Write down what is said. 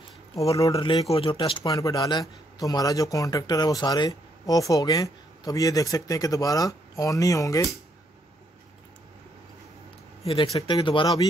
Overload relay को जो test point पर डाला है तो हमारा जो कॉन्टेक्टर है वो सारे ऑफ हो गए हैं। तो अब ये देख सकते हैं कि दोबारा ऑन नहीं होंगे। ये देख सकते हैं कि दोबारा अभी।